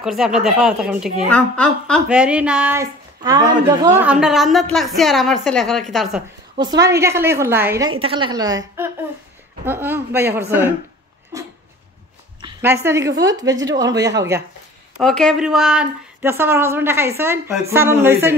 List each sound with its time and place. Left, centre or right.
0.0 s a woman's voice: centre
6.8 s speech: centre
8.0 s speech: right
11.3 s a sound: centre
12.8 s speech: centre
15.0 s speech: centre